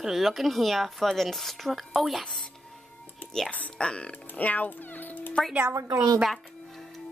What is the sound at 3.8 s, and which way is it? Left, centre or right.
Speech, left.